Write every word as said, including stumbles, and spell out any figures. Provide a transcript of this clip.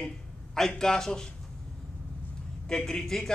Hay casos que critican.